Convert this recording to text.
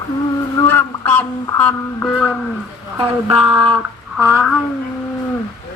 ที่ร่วมกันทำบุญใส่บาตร ขอให้มี